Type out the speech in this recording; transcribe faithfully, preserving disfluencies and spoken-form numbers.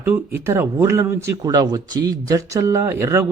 ఇతర ఊర్ల నుంచి కూడా వచ్చి జడ్చర్ల ఎర్రగుంట.